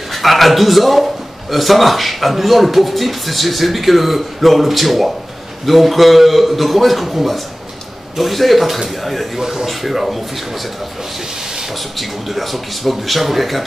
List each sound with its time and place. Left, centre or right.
0.1 s a man's voice: centre
9.4 s speech: centre
9.7 s speech: centre
12.0 s speech: centre